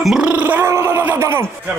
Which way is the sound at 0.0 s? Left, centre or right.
Centre.